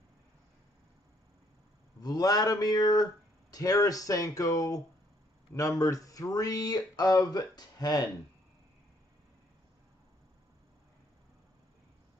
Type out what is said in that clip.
Vladimir Tarasenko, number 3 of 10.